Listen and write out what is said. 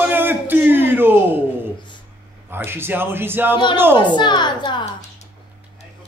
Mia che tiro! Ah, ci siamo, ci siamo. Io l'ho passata.